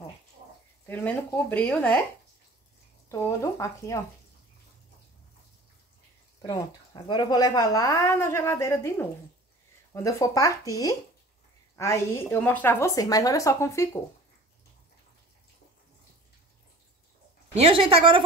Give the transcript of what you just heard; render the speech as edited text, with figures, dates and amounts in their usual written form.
Ó, pelo menos cobriu, né? Todo aqui, ó. Pronto. Agora eu vou levar lá na geladeira de novo. Quando eu for partir, aí eu mostrar a vocês. Mas olha só como ficou. Minha gente, agora eu vou